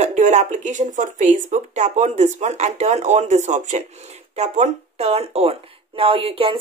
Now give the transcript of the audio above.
Dual application for Facebook. Tap on this one and turn on this option. Tap on turn on. Now you can